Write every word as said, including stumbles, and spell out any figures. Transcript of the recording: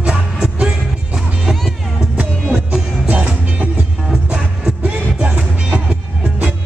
Got to beat.